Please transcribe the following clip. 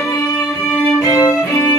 (no speech)